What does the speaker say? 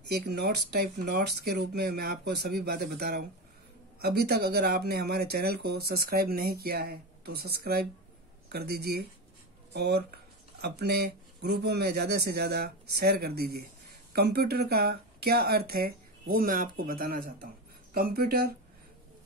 एक notes type notes के रूप में मैं आपको सभी बातें बता रहा हूँ। अभी तक अगर आपने हमारे चैनल को सब्सक्राइब नहीं किया है तो सब्सक्राइब कर दीजिए और अपने ग्रुपों में ज़्यादा से ज़्यादा शेयर कर दीजिए। कंप्यूटर का क्या अर्थ है वो मैं आपको बताना चाहता हूँ। कंप्यूटर।